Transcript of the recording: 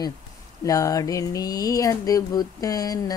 लाडली अद्भुत।